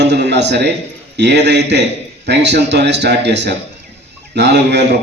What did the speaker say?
ఇబ్బందులున్నా సరే ఏదైతే పెన్షన్తోనే స్టార్ట్ చేశారు. 4,000.